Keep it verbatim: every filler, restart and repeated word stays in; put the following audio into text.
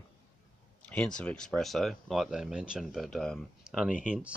Hints of espresso, like they mentioned, but um, only hints.